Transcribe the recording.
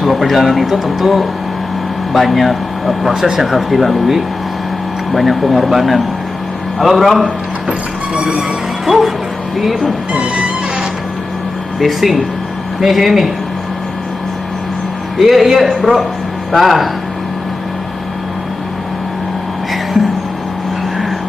Sebuah perjalanan itu tentu banyak proses yang harus dilalui, banyak pengorbanan. Halo bro. Di itu. Bising. Nih sini nih. Iya bro. Nah.